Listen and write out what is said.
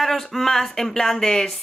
Más en plan de.